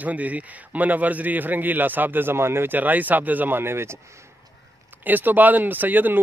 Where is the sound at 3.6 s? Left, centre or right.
Right.